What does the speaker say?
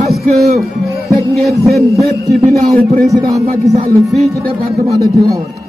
Parce que teg ngeen seen bët ci bilan président Macky Sall fii ci département de Tivaouane.